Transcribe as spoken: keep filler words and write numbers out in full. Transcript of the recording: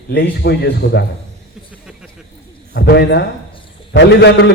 లేచిపోయి చేసుకోగాక. అర్థమైందా? తల్లిదండ్రులు.